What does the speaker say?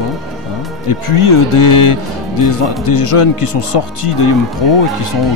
Hein. Et puis des jeunes qui sont sortis des pro et qui sont